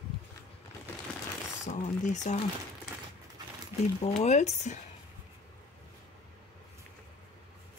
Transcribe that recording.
So these are the balls.